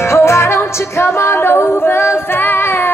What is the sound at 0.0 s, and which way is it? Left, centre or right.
Music, left.